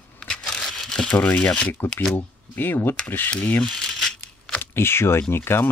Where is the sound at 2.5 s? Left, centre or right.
Left.